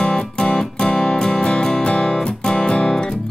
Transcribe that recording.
(no speech)